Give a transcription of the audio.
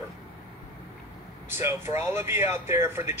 So for all of you out there, for the